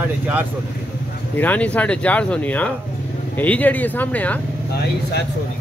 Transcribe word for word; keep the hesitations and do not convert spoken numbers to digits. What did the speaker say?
साढ़े चार सौ किलो। ईरानी साढ़े चार सौ नहीं। हाँ, यही जेड़ी है सामने। हाँ। हाँ, सात सौ।